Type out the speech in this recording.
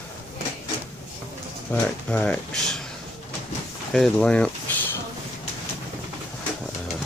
Backpacks, headlamps.